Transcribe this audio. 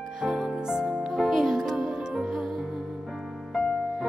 Kami sembah Ya Tuhan.